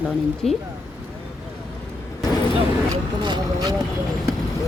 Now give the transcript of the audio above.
నుంచి.